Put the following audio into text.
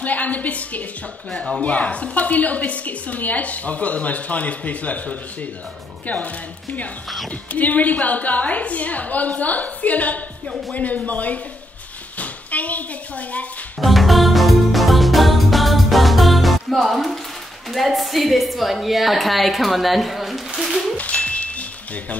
And the biscuit is chocolate. Oh wow. Yeah. So pop your little biscuits on the edge. I've got the most tiniest piece left, so I'll just eat that. Or... Go on then. Yeah. Doing really well, guys. Yeah, well done, Sienna. You're winning, mate. I need the toilet. Mum, let's do this one, yeah? Okay, come on then. Come on. Here comes